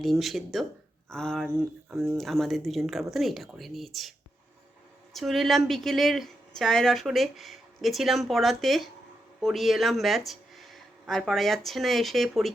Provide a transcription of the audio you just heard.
ডিম সেদ্ধ, আর আমাদের দুজনকার মতন এটা করে নিয়েছি। চলে এলাম বিকেলের চায়ের আসরে, গেছিলাম পড়াতে, পড়িয়ে এলাম ব্যাচ, আর পড়া যাচ্ছে না এসে।